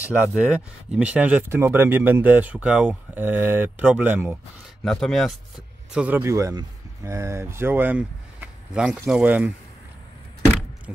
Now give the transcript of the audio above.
Ślady i myślałem, że w tym obrębie będę szukał problemu. Natomiast co zrobiłem? Wziąłem, zamknąłem.